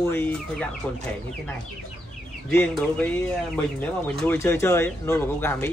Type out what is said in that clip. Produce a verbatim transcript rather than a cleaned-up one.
Nuôi theo dạng quần thể như thế này. Riêng đối với mình, nếu mà mình nuôi chơi chơi ấy, nuôi một con gà Mỹ.